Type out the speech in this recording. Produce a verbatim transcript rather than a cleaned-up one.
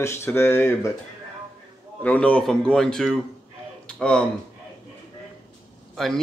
Today, but I don't know if I'm going to. Um, I need.